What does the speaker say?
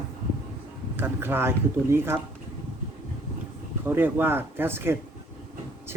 กันคลายคือตัวนี้ครับ เขาเรียกว่า gasket.